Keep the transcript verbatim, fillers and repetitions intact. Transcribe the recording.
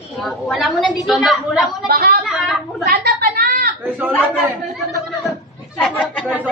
Wala mo nang didila. Wala mo nang didila. Stand up, anak! Solo, te.